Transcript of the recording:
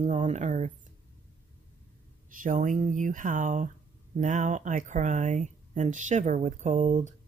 On earth, showing you how now I cry and shiver with cold.